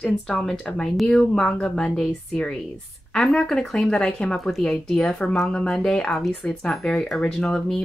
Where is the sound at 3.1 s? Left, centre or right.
Centre.